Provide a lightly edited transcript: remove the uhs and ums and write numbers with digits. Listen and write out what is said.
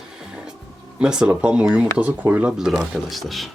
Mesela pamuğun yumurtası koyulabilir arkadaşlar.